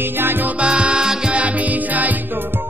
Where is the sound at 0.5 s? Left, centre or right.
Right.